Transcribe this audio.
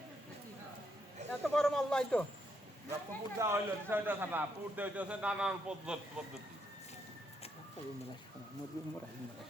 এত বড় মাল নাই তো। পুর দেওয়া হইলো, বিষয়টা না, পুর দেওয়া হইতেছে নানান পদ্ধতি।